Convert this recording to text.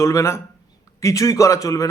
চলবে না, কিছুই করা চলবে না।